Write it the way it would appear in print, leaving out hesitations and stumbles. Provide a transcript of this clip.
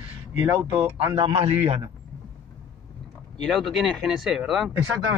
Y el auto anda más liviano. Y el auto tiene GNC, ¿verdad? Exactamente.